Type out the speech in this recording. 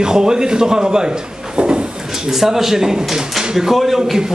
היא חורגת לתוך הר הבית. סבא שלי, בכל יום כיפור.